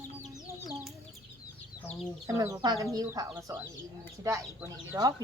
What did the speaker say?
ต้องมี ทำไมบ่พากันหิวข้าวก็สอนอีกมันสิได้กว่านี้อยู่ดอก